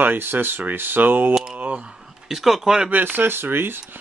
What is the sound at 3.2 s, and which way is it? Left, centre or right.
Speech, right.